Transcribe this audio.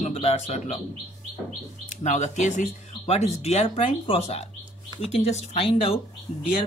Of the Biot-Savart law. Now the case is, what is dr prime cross r? We can just find out dr.